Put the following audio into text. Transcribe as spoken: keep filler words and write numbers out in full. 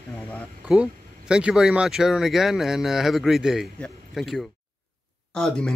And all that. Cool. Thank you very much, Aaron, again, and uh, have a great day. Yeah. Thank you. Ha.